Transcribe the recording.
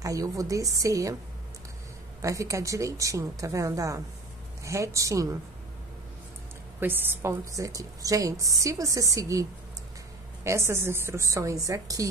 Aí, eu vou descer, vai ficar direitinho, tá vendo, ó? Retinho. Com esses pontos aqui. Gente, se você seguir essas instruções aqui,